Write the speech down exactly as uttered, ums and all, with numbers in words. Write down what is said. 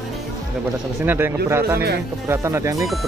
Udah pada selesai. Ini ada yang keberatan ini, keberatan ada yang ini keberatan.